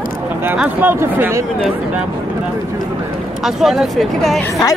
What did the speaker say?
I spoke to Philip. I spoke to Philip.